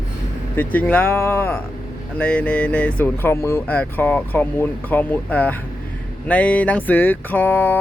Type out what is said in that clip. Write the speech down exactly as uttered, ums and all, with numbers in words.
ที่จริงแล้ว ในในในศูนย์ข้อมูลเอ่อข้อข้อมูลข้อมูลเอ่อ ในหนังสือคอ